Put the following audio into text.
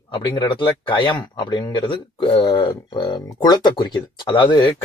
அப்படிங்கிற இடத்துல கயம் அப்படிங்கிறது குளத்தை குறிக்குது. அதாவது